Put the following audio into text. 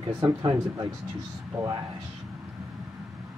Because sometimes it likes to splash.